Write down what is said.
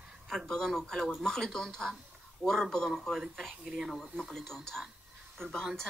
Rag badan oo kale waad maqli doontaan, warar badan oo kale idin farax geliyana waad maqli doontaan. Dhulbahanta.